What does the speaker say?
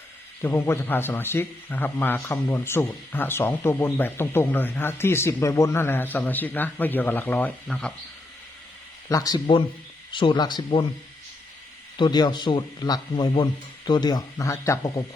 เดี๋ยวผมก็จะพาสมาชิกนะครับ มาคำนวณสูตรนะฮะสองตัวบนแบบตรงๆเลยนะฮะที่10หน่วยบนนั่นแหละสมาชิกนะไม่เกี่ยวกับหลักร้อยนะครับ หลัก10บน สูตรหลัก10บน ตัวเดียวสูตรหลักหน่วยบนตัวเดียวนะฮะจับประกบ